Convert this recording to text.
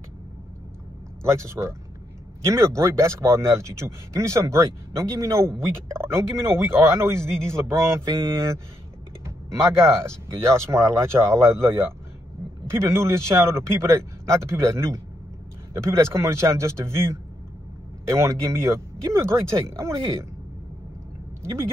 Like, subscribe. Give me a great basketball analogy too. Give me something great. Don't give me no weak. Don't give me no weak. I know these LeBron fans. My guys, y'all smart. I like y'all. I love y'all. People new to this channel, the people that, not the people that's new, the people that's come on the channel just to view, they want to give me a great take. I want to hear it. Give me.